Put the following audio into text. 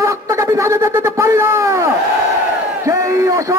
রক্তকে বৃথা যেতে দিতে পারি না। যেই।